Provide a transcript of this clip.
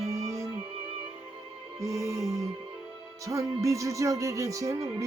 이 전 미주 지역에 계신 우리.